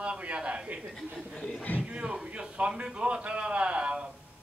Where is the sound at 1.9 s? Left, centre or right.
Right.